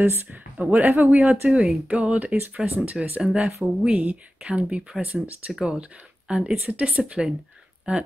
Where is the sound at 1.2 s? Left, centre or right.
Right.